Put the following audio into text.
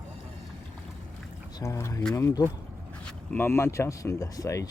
자, 이놈도 만만치 않습니다. 사이즈.